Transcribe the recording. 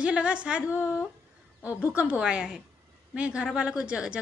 मुझे लगा शायद वो भूकंप आया है। मैं घर वालों को।